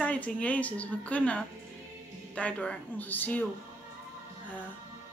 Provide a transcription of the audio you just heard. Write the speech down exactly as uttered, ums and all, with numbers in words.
In Jezus. We kunnen daardoor onze ziel uh,